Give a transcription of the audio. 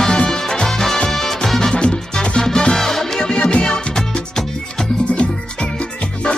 Mío, mío, mío.